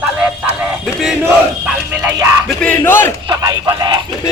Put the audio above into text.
তালে তালে ভিপি নূর, তাল মিলাইয়া ভিপি নূর, সবাই বলে।